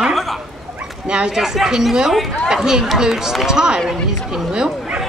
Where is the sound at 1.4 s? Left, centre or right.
Centre.